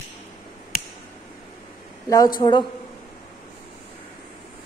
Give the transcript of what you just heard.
लाओ छोड़ो।